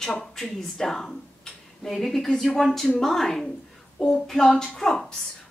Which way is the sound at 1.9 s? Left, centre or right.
Centre.